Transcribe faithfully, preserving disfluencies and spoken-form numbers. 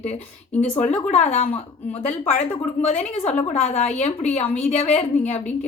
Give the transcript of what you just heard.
நீங்கள் சொல்லக்கூடாதா, முதல் பழத்தை கொடுக்கும்போதே நீங்கள் சொல்லக்கூடாதா, ஏன் இப்படி அமைதியாகவே இருந்தீங்க அப்படின்னு.